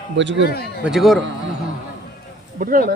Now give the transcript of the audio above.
Bajagur. Bajagur.